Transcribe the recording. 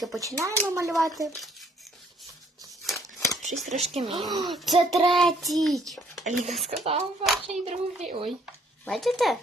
Починаємо малювати. Щось трошки мимо. Це третій. Аліна сказала перший, другий. Ой. Бачите?